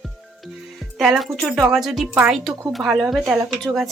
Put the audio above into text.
তেলাকুচোর ডগা যদি পাই তো খুব ভালো হবে। তেলাকুচো গাছে।